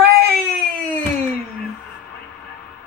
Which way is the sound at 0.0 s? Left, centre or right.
Right.